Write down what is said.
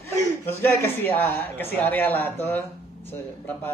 Maksudnya kasih area lah tuh. Berapa.